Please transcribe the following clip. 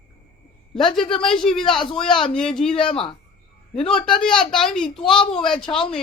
Legitimate ရှိပြီးသားအစိုးရမြေကြီးထဲမှာနင်တို့တတိယတိုင်းပြည်သွားဖို့ပဲချောင်းနေ။